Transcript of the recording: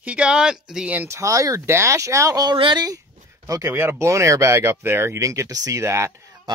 He got the entire dash out already? Okay, we got a blown airbag up there. You didn't get to see that.